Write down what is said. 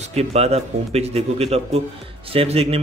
उसके बाद आप होम पेज देखोगे तो आपको स्टेप्स देखने।